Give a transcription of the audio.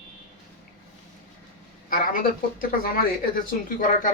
আর আমাদের প্রত্যেকটা জামারই এতে চুমকি করার কারণে।